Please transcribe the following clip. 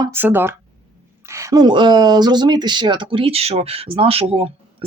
Це дар. Ну, зрозумійте ще таку річ, що з нашого.